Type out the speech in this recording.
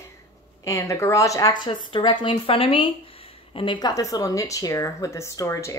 And the garage access directly in front of me. And they've got this little niche here with the storage